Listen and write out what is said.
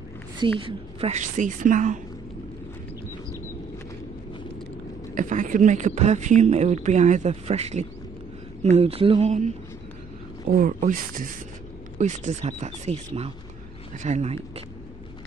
Sea, fresh sea smell. If I could make a perfume, it would be either freshly mowed lawn or oysters. Oysters have that sea smell that I like.